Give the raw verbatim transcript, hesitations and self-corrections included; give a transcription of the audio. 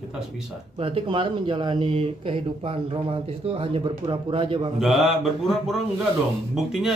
Kita harus pisah. Berarti kemarin menjalani kehidupan romantis itu hanya berpura-pura aja, Bang? Enggak, berpura-pura enggak dong. Buktinya.